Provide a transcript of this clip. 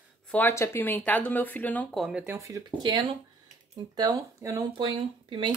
Forte, apimentado, meu filho não come. Eu tenho um filho pequeno, então eu não ponho pimentão.